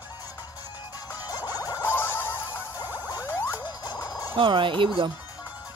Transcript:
Alright, here we go.